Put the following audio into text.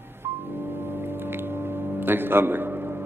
Thanks, Amber.